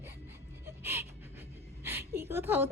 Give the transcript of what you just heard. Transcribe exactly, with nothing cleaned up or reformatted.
이거 다.